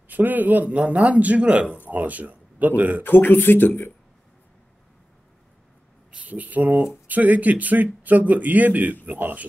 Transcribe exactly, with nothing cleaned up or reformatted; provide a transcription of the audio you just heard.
それはな、何時ぐらいの話なの？だって、東京着いてんだよ。そその、それ駅着いたぐらい、家での話。